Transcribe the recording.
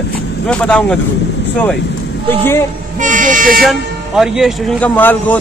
तो मैं बताऊंगा जरूर। सो भाई तो ये स्टेशन और ये स्टेशन का माल।